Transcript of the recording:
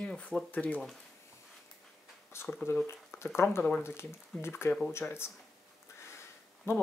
Флаттерилом, поскольку эта кромка довольно-таки гибкая получается. Но